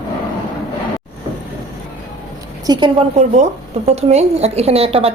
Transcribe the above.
Chicken বন করব। তো প্রথমে এখানে একটা বাটি।